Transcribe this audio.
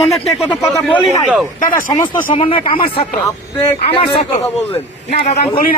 সমন্বয়ক নিয়ে কোনো কথা বলি নাই দাদা, সমস্ত সমন্বয়ক আমার ছাত্র। আমার আপনি কেন এই ছাত্র। কথা বললেন? না দাদা, আমি বলি না।